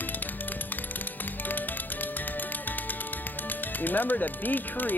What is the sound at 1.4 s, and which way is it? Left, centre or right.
Music, left.